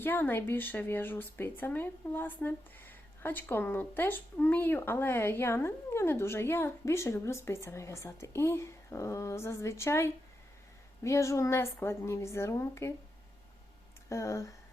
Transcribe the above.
Я найбільше в'яжу спицями, власне. Гачком, ну, теж вмію, але я не дуже, я більше люблю спицями в'язати. І зазвичай в'яжу нескладні візерунки.